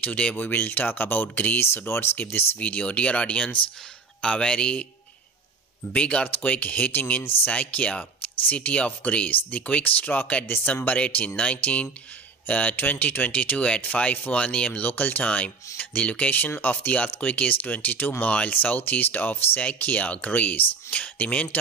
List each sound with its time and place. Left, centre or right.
0.0 s speech: left
1.3 s speech: left
1.9 s speech: left
2.6 s speech: left
5.9 s speech: left
10.5 s speech: left
18.5 s speech: left